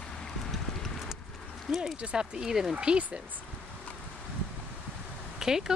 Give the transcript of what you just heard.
Yeah, you just have to eat it in pieces. Cake.